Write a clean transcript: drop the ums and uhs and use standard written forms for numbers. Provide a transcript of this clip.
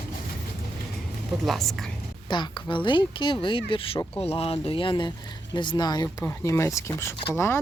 Будь ласка. Так, великий вибір шоколаду. Я не знаю по німецьким шоколадам.